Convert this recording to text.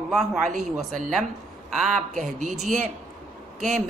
अलैहि वसल्लम, आप कह दीजिए कि।